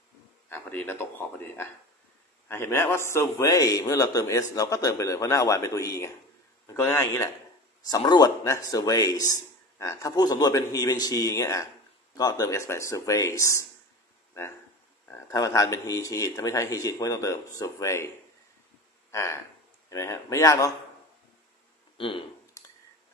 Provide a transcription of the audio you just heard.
อ่ะพอดีนะตกขอบพอดีอ่ะเห็นไหมว่า survey เมื่อเราเติม s เราก็เติมไปเลยเพราะหน้า y เป็นตัว e ไง มันก็ง่ายอย่างนี้แหละสำรวจนะ surveys ถ้าผู้สำรวจเป็น he เป็น she อย่างเงี้ยอ่ะก็เติม s ไป surveys นะถ้าประธานเป็น he she it ถ้าไม่ใช่ he she it ก็ไม่ต้องเติม survey เห็นไหมฮะไม่ยากเนาะ